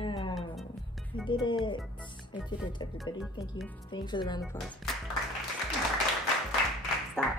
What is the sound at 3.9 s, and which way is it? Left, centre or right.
Speech, centre.